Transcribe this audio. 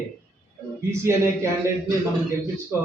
BC అనే క్యాండిడేట్ని మనం గెలిపించుకోవాలి.